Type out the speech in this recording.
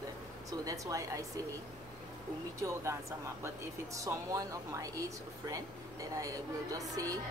So that's why I say Umicho Gaansama. But if it's someone of my age, a friend, then I will just say